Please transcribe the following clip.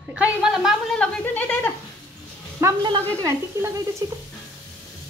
खै मलाई मामुलाई लगाइदियो न, यता यता मामुलाई लगाइदियो भने टिक्की लगाइदियो छिटो।